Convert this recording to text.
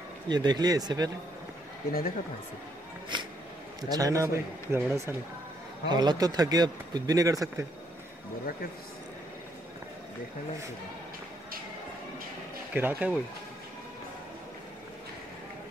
ये देख लिया इससे पहले? ये नहीं देखा था इससे। अच्छा है ना भाई, ज़बरदस्त है ना। हालत तो थक गए, अब कुछ भी नहीं कर सकते। बोल रहा क्या देखने लायक है। किराक है वो।